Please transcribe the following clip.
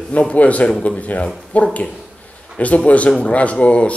No puede ser un condicional. ¿Por qué? Esto puede ser un rasgo.